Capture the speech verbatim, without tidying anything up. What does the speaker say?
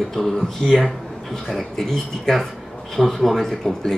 Metodología, sus características son sumamente complejas.